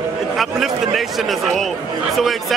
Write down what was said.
It uplifts the nation as a whole. So we're excited.